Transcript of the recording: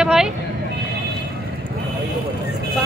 भाई।